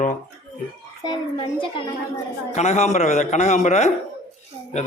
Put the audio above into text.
Sir, இது மஞ்சள் கனகாம்பரம். கனகாம்பர விதை, கனகாம்பர விதை.